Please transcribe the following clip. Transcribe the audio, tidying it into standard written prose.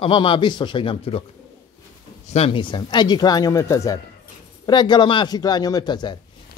A mamá biztos, hogy nem tudok. Ezt nem hiszem. Egyik lányom 5000. Reggel a másik lányom 5000.